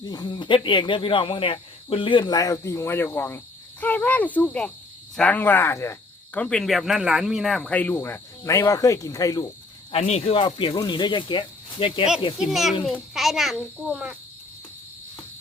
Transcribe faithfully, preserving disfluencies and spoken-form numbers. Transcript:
เฮ็ดเองเนี่ยพี่น้องมึงเนี่ยมันเลื่อนไหลเอาตีหัวเจ้าของ ไข่บ้านสุกเด้ สร้างว่าเถอะเขาเป็นแบบนั้นหลานมีน้ำไข่ลูกนะไหนว่าเคยกินไข่ลูก อันนี้คือว่าเอาเปียกลงนี่แล้วจะแกะอย่าแกะ เอ็ด เปียก กินแน่ กินมือ นี่ไข่น้ำกูมา